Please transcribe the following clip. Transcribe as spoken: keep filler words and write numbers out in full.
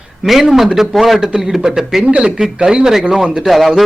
மேலும் வந்துட்டு போராட்டத்தில் ஈடுபட்ட பெண்களுக்கு கழிவறைகளும் வந்துட்டு அதாவது.